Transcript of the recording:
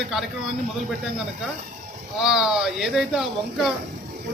కార్యక్రమాన్ని మొదలుపెట్టాం కనుక ఏదైతే ఆ వంక.